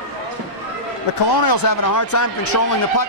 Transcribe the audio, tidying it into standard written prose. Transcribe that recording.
The Colonials having a hard time controlling the puck.